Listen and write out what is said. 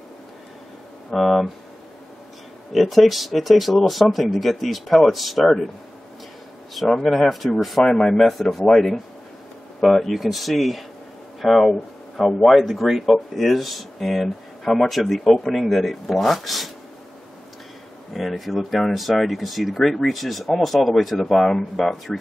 It takes a little something to get these pellets started. So I'm going to have to refine my method of lighting, but you can see how wide the grate is and how much of the opening that it blocks. And if you look down inside, you can see the grate reaches almost all the way to the bottom, about three.